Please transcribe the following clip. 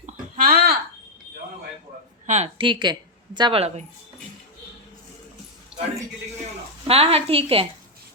हा हा, ठीक आहे, जा बाळाबाई. हा, ठीक आहे.